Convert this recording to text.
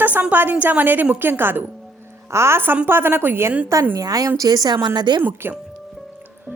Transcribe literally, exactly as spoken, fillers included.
సంపాదించామనేది ముఖ్యం కాదు, ఆ సంపాదనకు ఎంత న్యాయం చేశామన్నదే ముఖ్యం.